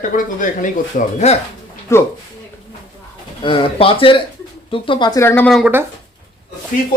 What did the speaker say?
একটা করে তোদের এখানেই করতে হবে। হ্যাঁ, তো পাঁচের টুক তো পাঁচের 1 নম্বর অঙ্কটা। সি।